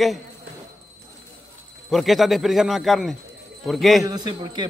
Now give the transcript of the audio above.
¿Qué? ¿Por qué estás desperdiciando la carne? ¿Por qué? No, yo no sé por qué.